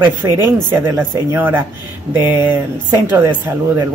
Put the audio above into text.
Referencia de la señora del Centro de Salud del